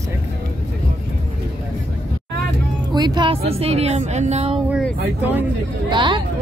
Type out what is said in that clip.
We passed the stadium and now we're going back.